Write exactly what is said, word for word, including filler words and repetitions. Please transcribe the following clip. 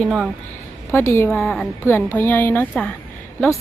พี่น้อง พอดีว่าอันเพื่อนพ่อใหญ่เนาะจ้ะเรา